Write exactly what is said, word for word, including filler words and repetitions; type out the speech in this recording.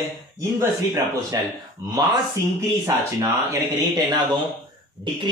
Inversely proportional. Mass increase ஆச்சுன்னா எனக்கு rate என்ன ஆகும்? டிக்ரீஸ்.